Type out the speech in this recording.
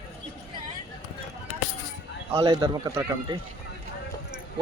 ఆలయ ధర్మకర్తల కమిటీ.